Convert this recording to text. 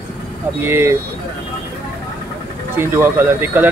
अब ये चेंज होगा कलर, कलर।